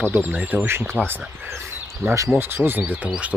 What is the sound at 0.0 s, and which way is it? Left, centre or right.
Speech, right.